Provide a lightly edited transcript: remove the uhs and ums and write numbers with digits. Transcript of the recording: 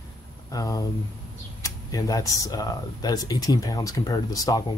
And that is 18 pounds compared to the stock one,